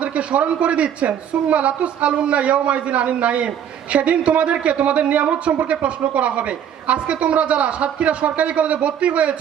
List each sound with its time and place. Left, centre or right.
0.0 s a woman's voice: right